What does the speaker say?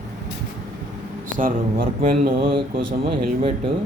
Sir, workmen కోసము helmet.